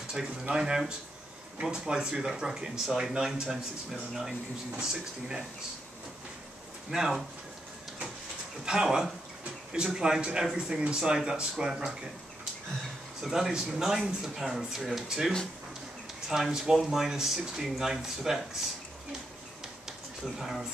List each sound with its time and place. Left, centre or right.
0.1 s speech: centre
6.9 s speech: centre
8.6 s speech: centre
13.2 s speech: centre
20.3 s speech: centre